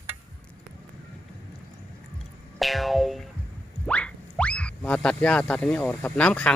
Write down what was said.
มาตัดหญ้าตัดอันนี้ออกครับ น้ำขัง